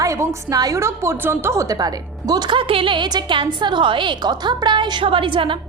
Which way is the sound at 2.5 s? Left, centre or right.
Right.